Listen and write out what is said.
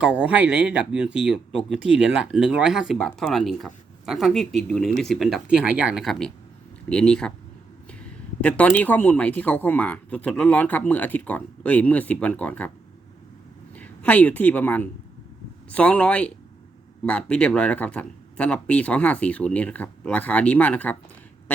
ก่าเขาให้เหรียญระดับ UNC อยู่ตกอยู่ที่เหรียญละ150 บาทเท่านั้นเองครับทั้งๆที่ติดอยู่1ใน10อันดับที่หายากนะครับเนี่ย เหรียญนี้ครับ แต่ตอนนี้ข้อมูลใหม่ที่เขาเข้ามาสดๆร้อนๆครับเมื่ออาทิตย์ก่อนเอ้ยเมื่อ10วันก่อนครับ ให้อยู่ที่ประมาณ 200 บาทไปเรียบร้อยแล้วครับท่านสำหรับปี 2540 นี้นะครับ ราคาดีมากนะครับ